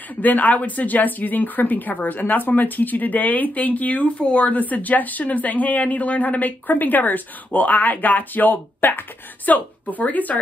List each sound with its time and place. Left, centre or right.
0.2 s speech: left